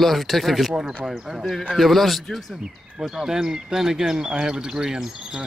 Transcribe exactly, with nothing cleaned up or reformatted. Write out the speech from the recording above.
A lot of technical. Freshwater biofouling. You have a lot of Producing. But then, then again, I have a degree in.